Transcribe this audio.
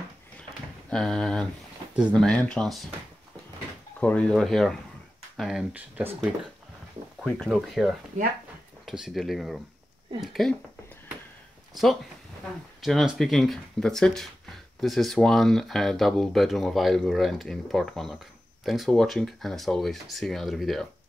And this is the main entrance corridor here, and just quick look here. Yep. To see the living room. Okay. So, generally speaking, that's it. This is one double bedroom available rent in Portmarnock. Thanks for watching, and as always, see you in another video.